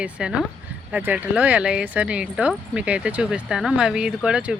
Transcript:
వేసాను. ఆ జటలో ఎలా వేసాను ఏంటో మీకైతే చూపిస్తాను. మా వీధి కూడా.